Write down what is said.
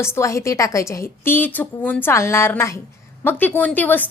वस्तू आहे ती टाकायची आहे, ती चुकवून चालणार नाही. मग ती कोणती वस्तू?